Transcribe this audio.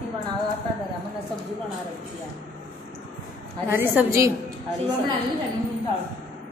बना आटा धरा, मैंने सब्जी बना रखी है। हरी सब्जी। हरी सब्जी।